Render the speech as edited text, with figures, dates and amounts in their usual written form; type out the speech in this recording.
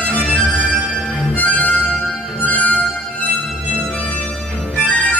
(no speech)